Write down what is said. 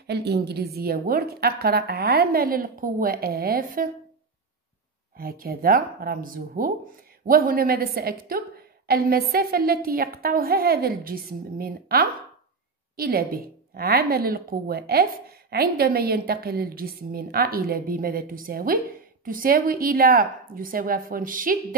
الإنجليزية work. أقرأ عمل القوة F هكذا رمزه، وهنا ماذا سأكتب؟ المسافة التي يقطعها هذا الجسم من A إلى B. عمل القوة F عندما ينتقل الجسم من A إلى B ماذا تساوي؟ يساوي عفوا شدة.